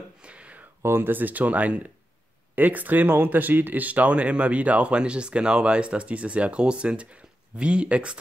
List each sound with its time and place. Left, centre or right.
0.2 s a sound: right
0.8 s speech: right
1.1 s speech: right